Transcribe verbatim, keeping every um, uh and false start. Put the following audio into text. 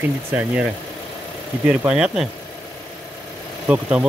Кондиционера. Теперь понятно, сколько там.